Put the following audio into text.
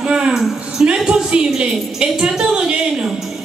Ma, no es posible, está todo lleno.